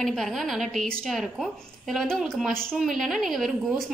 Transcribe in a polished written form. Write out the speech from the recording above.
பண்ணி பாருங்கள், நல்லா டேஸ்ட்டாக இருக்கும். இதில் வந்து உங்களுக்கு மஷ்ரூம் இல்லைன்னா நீங்கள் வெறும் கோஸ்.